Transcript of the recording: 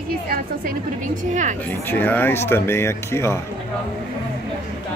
Elas estão saindo por R$ 20. R$ 20 também aqui, ó.